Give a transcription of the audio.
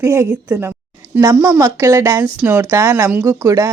ಹ್ಯಾಪಿಯಾಗಿತ್ತು. ನಮ್ಮ ಮಕ್ಕಳ ಡ್ಯಾನ್ಸ್ ನೋಡ್ತಾ ನಮಗೂ ಕೂಡ.